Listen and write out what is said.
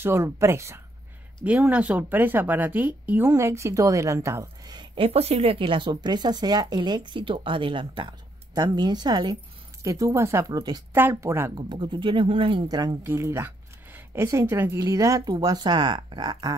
Sorpresa. Viene una sorpresa para ti y un éxito adelantado. Es posible que la sorpresa sea el éxito adelantado. También sale que tú vas a protestar por algo, porque tú tienes una intranquilidad. Esa intranquilidad tú vas a